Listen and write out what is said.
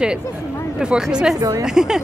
It before Christmas. Ago, yeah.